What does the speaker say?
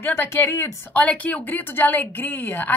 Garganta, queridos, olha aqui o grito de alegria.